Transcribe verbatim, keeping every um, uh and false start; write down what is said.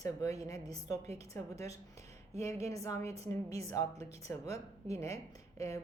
Kitabı yine distopya kitabıdır. Yevgeni Zamyatin'in Biz adlı kitabı yine e,